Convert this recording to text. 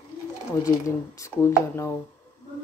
और जिस दिन स्कूल जाना हो।